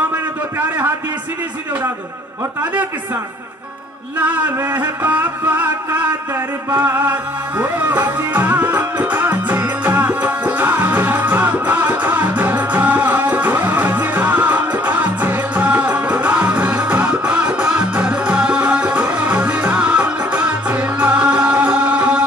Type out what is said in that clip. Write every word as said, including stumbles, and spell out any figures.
मैंने दो प्यारे हाथ दिए, सीधे सीधे उठा दो और तालियों के साथ। लावे बाबा का दरबार, वो राम का चेला। लावे बाबा का दरबार, वो राम का चेला। लावे बाबा का दरबार, वो राम का चेला।